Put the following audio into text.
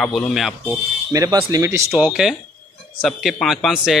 बोलूँ मैं आपको, मेरे पास लिमिट स्टॉक है, सबके 5-5 सेट।